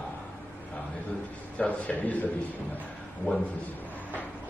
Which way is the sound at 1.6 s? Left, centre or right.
Left.